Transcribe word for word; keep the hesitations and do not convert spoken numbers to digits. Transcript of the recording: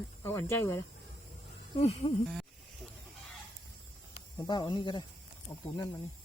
เอาอันใจไว้ละ ผมป้าเอานี่ก็ได้เอาปูนนั่นมานี่